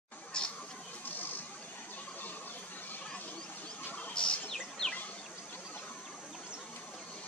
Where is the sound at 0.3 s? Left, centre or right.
Centre.